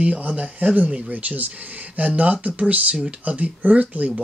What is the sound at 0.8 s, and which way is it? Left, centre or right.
Speech, right.